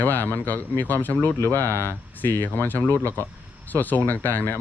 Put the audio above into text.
แต่ว่ามันก็มีความชำรุดหรือว่าสีของมันชำรุดแล้วก็ส่วนทรงต่างๆเนี่ย